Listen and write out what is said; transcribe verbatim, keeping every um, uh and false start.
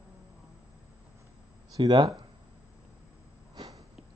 See that?